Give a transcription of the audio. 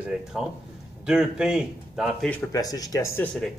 électrons. 2P, dans P, je peux placer jusqu'à 6 électrons.